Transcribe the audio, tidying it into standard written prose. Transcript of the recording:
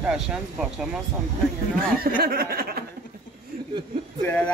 Kardashian's bottom or something, you know. Dead.